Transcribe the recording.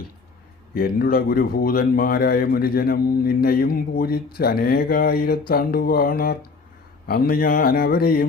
എന്നുടെ ഗുരുഭൂതന്മാരായ മുനിജനം നിന്നെയും പൂജിച്ച് അനേകായിരത്താണ്ടുവാണാർ. അന്ന് ഞാൻ അവരെയും.